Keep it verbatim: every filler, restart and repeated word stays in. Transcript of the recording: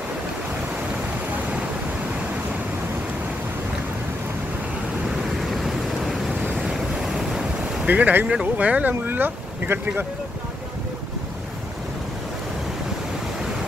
ठीक है, ढाई मिनट हो गए हैं अल्हम्दुलिल्लाह। निकल निकल।